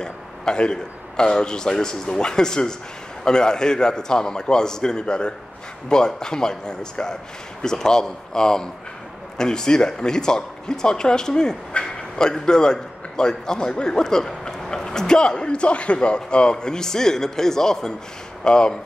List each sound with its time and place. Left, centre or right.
0.0 s a man's voice: centre